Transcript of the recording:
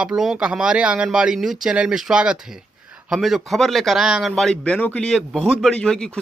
आप लोगों का हमारे आंगनबाड़ी न्यूज़ चैनल में स्वागत है। हमें जो खबर लेकर आए आंगनबाड़ी बहनों के लिए एक बहुत बड़ी जो है कि।